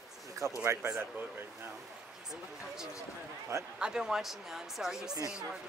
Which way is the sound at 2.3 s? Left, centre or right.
Centre.